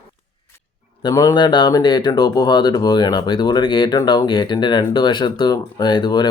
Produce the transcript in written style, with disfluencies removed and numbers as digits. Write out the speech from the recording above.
നമ്മളിങ്ങനെ ഡാമിന്റെ ഏറ്റവും ടോപ്പ് ഭാഗത്തോട്ട് പോവുകയാണ്. അപ്പോൾ ഇതുപോലൊരു ഗേറ്റ് ഉണ്ടാവും. ഗേറ്റിന്റെ രണ്ട് വശത്തും ഇതുപോലെ.